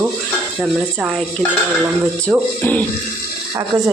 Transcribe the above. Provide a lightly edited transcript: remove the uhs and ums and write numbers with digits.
നമ്മൾ ചായക്കുള്ള വെള്ളം വെച്ചു. ഒക്കെ.